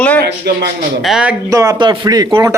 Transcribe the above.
একদম মাগনা দাম। একদম আপনার ফ্রি, কোনো।